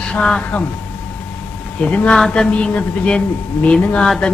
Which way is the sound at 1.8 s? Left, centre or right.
Centre.